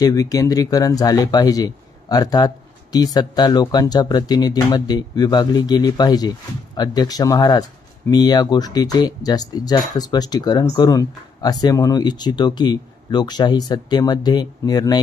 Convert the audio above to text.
विकेंद्रीकरण झाले पाहिजे. अर्थात ती सत्ता लोकांच्या प्रतिनिधीमध्ये विभागली गेली पाहिजे. अध्यक्ष महाराज, मी या गोष्टीचे जास्तीत जास्त स्पष्टीकरण करून असे म्हणू इच्छितो की लोकशाही सत्तेमध्ये निर्णय.